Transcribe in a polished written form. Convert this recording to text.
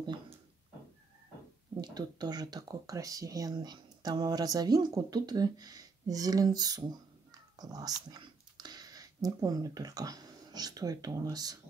И тут тоже такой красивенный. Там в розовинку, тут в зеленцу. Классный. Не помню только, что это у нас.